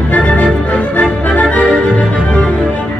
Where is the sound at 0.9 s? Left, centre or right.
Left.